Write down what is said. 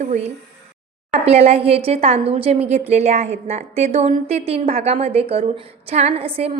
होईल. आपल्याला हे जे तांदूळ जे मी घेतलेले आहेत ना, ते 2 ते 3 भागामध्ये करून छान असे.